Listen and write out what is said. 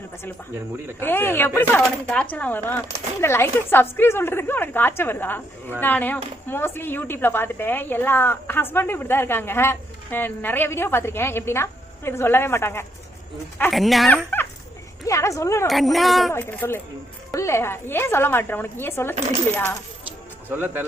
சொல்லுப்பா. எனக்கு முடியல. ஏய், எப்படிப்பா உனக்கு காய்ச்சலாம் வரும்? இந்த லைக் சப்ஸ்கிரைப் சொல்றதுக்கு உனக்கு காய்ச்சல் வருதா? நானே மோஸ்ட்லி யூடியூப்ல பார்த்துட்டேன், எல்லா ஹஸ்பண்டும் இப்படிதான் இருக்காங்க. நிறைய வீடியோ பார்த்திருக்கேன். எப்படின்னா இது சொல்லவே மாட்டாங்க. கண்ணா. நீ ஆனா சொல்லணும். கண்ணா. சொல்ல வைக்கணும். சொல்லு சொல்லு. ஏன் சொல்ல மாட்டேன்? உனக்கு ஏன் சொல்ல தெரியலையா? சொல்ல தெரியல.